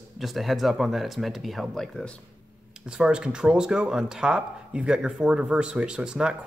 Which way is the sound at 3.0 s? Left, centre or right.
Centre.